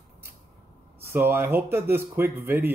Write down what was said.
So I hope that this quick video